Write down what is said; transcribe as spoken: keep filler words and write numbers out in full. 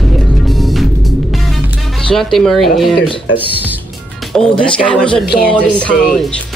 Yeah. Dejounte Murray and... A, oh, oh, this guy, guy was a dog Kansas in college.